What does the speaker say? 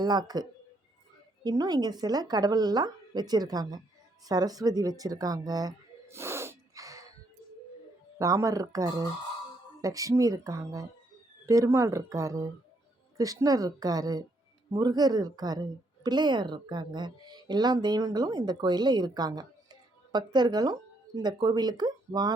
பல்லாக்கு. இன்னும் இங்கே சில கடவுள்லாம் வச்சுருக்காங்க. சரஸ்வதி வச்சுருக்காங்க, ராமர் இருக்கார், லக்ஷ்மி இருக்காங்க, பெருமாள் இருக்கார், கிருஷ்ணர் இருக்கார், முருகர் இருக்கார், பிள்ளையார் இருக்காங்க. எல்லா தெய்வங்களும் இந்த கோயிலில் இருக்காங்க. பக்தர்களும் இந்த கோவிலுக்கு.